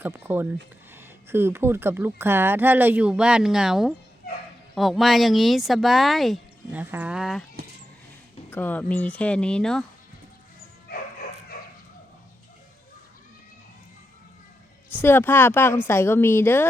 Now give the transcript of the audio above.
กับคน คือพูดกับลูกค้า ถ้าเราอยู่บ้านเหงา ออกมาอย่างนี้สบายนะคะ ก็มีแค่นี้เนาะ เสื้อผ้าป้าคำใสก็มีเด้